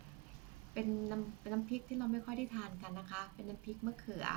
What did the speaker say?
เป็นน้ำพริกที่เราไม่ค่อยได้ทานกันนะคะ เป็นน้ำพริกมะเขือ